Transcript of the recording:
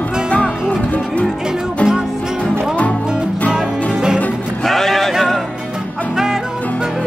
Là où Ubu et le roi se rencontra, disait Aïe, aïe, aïe. Après l'entrevue.